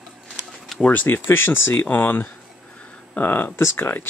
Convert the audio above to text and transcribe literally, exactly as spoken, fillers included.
Whereas the efficiency on uh, this guy,